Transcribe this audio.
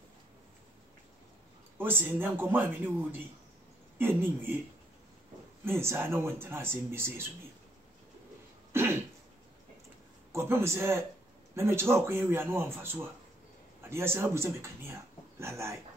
Ose nnɛ nkɔmmɔ a me ne wo di, yɛnni nwie. Mensaa ne wo ntena asɛm bi sei so bio. Kɔpem sɛ memekyerɛ ɔkwan awia no amfa so a, adeɛ san abu sɛ mekani a, lalae.